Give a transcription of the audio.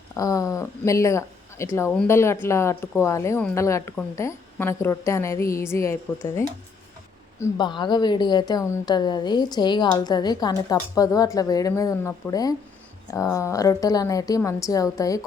మెల్లగా ఇట్లా ఉండలు అట్లా కట్టుకోవాలి. ఉండలు కట్టుకుంటే మనకు రొట్టె అనేది ఈజీగా అయిపోతుంది. బాగా వేడిగా అయితే ఉంటుంది, అది చేయి కాలుతుంది, కానీ తప్పదు. అట్లా వేడి మీద ఉన్నప్పుడే రొట్టెలు అనేటివి మంచిగా అవుతాయి.